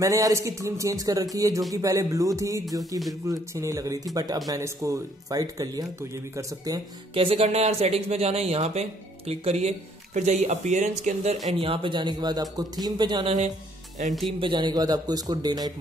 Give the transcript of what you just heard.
मैंने यार इसकी थीम चेंज कर रखी है, जो कि पहले ब्लू थी, जो कि बिल्कुल अच्छी नहीं लग रही थी, बट अब मैंने इसको वाइट कर लिया, तो ये भी कर सकते हैं। कैसे करना है यार, सेटिंग्स में जाना है, यहाँ पे क्लिक करिए, फिर जाइए अपीयरेंस के अंदर, एंड यहाँ पे जाने के बाद आपको थीम पे जाना है, एंड थीम पे जाने के बाद आपको इसको डे नाइट।